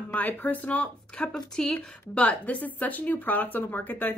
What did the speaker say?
My personal cup of tea, but this is such a new product on the market that I